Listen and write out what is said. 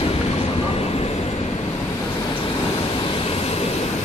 (no speech)